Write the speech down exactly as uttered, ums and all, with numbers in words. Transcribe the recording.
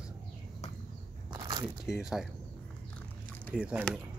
นี่เทใส่ เทใส่นี่